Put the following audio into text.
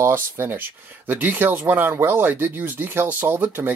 Gloss finish. The decals went on well. I did use decal solvent to make